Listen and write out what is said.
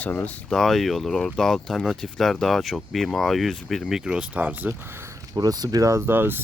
Daha iyi olur. Orada alternatifler daha çok. BİM, A101, Migros tarzı. Burası biraz daha.